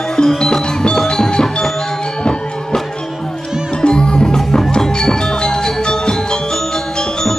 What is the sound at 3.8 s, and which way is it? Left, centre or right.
Music, left.